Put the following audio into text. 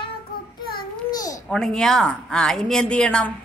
ഉണങ്ങിയോ? ആ, ഇനി എന്ത് ചെയ്യണം?